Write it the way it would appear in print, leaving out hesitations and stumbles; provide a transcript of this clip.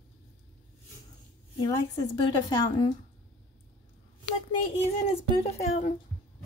He likes his Buddha fountain. Look, Nate, he's in his Buddha fountain.